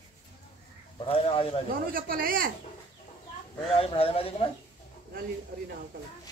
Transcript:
बैठा देना आज मैं। दोनों चप्पल है ये। आज बैठा देना मैं। अरे ना कल।